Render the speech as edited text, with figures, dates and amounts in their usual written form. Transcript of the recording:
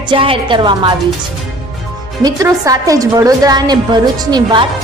જાહેર કરવામાં આવ્યું છે. મિત્રો, સાથે જ વડોદરા અને ભરૂચની વાત.